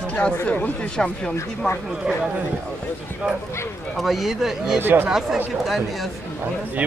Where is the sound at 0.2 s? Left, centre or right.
Centre.